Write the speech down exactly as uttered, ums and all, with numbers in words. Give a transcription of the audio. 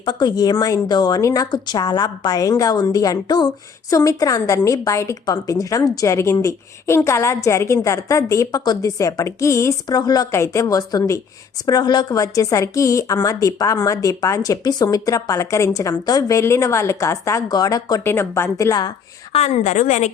దీపకు ఏమైందో అని నాకు చాలా భయంగా ఉంది అంటూ సుమిత్ర అందరినీ బయటికి పంపించడం జరిగింది. ఇంకా అలా జరిగిన తర్వాత దీప కొద్దిసేపటికి స్పృహలోకి అయితే వస్తుంది. స్పృహలోకి వచ్చేసరికి అమ్మ దీప, అమ్మ దీప అని చెప్పి సుమిత్ర పలకరించడంతో వెళ్ళిన వాళ్ళు కాస్త గోడ కొట్టిన బంతిలా అందరూ వెనక్కి.